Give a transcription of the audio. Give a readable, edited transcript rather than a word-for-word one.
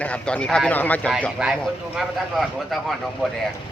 นะครับ ตอนนี้พาพี่น้องมาจอด หลายคนดูมาพระท่านรอดหัวตะหอดหนองบัวแดง